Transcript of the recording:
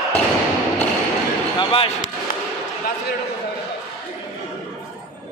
शाबाश।